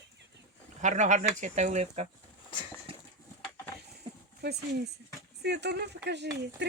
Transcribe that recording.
Гарно, гарно, Света, улыбка. Посмійся. Света, ну покажи.